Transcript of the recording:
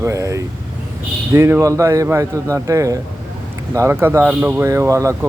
పోయాయి. దీనివల్ల ఏమవుతుందంటే నడక దారిలో పోయే వాళ్ళకు.